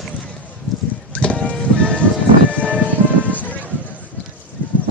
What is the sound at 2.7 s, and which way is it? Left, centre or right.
Music, right.